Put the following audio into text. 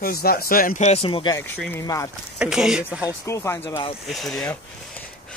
Because that certain person will get extremely mad. Okay. If the whole school finds about this video.